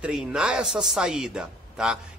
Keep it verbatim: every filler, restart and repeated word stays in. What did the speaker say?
Treinar essa saída, tá?